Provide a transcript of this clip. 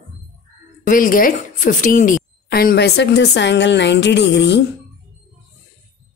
We will get 15 degree and bisect this angle 90 degree.